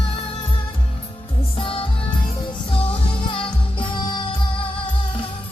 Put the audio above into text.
สายสวยดังดาว